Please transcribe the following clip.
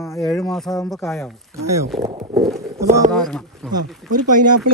7 മാസമാകുമ്പോൾ കായാവും. കായോ? സാധാരണ. ഒരു പൈനാപ്പിൾ.